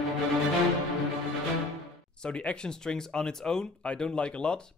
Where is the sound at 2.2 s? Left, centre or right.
Left.